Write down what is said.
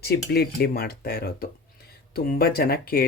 ಚಿಬ್ಲಿ ಇಡ್ಲಿ ಮಾಡ್ತಾ ಇರೋದು. ತುಂಬ ಜನ.